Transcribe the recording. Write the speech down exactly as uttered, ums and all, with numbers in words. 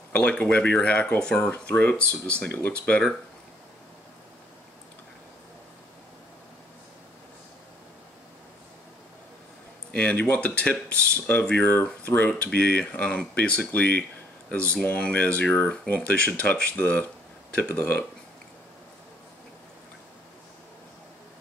I like a webbier hackle for throats, I just think it looks better. And you want the tips of your throat to be um, basically as long as your, well, they should touch the tip of the hook.